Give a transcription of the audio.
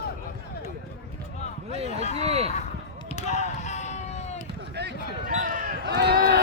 선생님 화이팅!